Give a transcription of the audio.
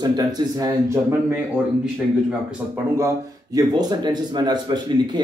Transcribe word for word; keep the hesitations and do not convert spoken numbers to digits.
Sentences हैं German में और इंग्लिश लैंग्वेज में आपके साथ पढ़ूंगा। ये वो सेंटेंसेस मैंने आज स्पेशली लिखे।